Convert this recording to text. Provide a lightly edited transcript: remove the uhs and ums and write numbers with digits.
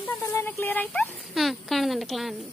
Clear ആയിട്ട്? ആ, കാണുന്നുണ്ട്, കാണുന്നുണ്ട്.